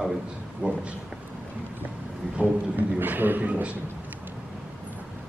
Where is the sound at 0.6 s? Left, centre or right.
Right.